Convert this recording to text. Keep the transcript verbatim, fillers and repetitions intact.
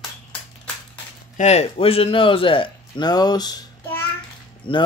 Hey, where's your nose at? Nose? Yeah. No.